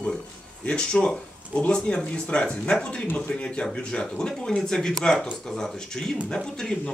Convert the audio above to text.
Якщо обласній адміністрації не потрібно прийняття бюджету, вони повинні це відверто сказати, що їм не потрібно.